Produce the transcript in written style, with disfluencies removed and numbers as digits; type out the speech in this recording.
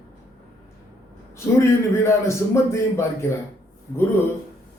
சூரியன் வீடான சிம்மத்தையும் பார்க்கிறார். குரு.